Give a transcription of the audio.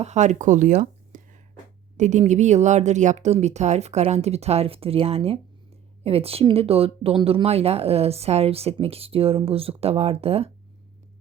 Harika oluyor. Dediğim gibi yıllardır yaptığım bir tarif, garanti bir tariftir yani. Evet, şimdi dondurmayla servis etmek istiyorum. Buzlukta vardı.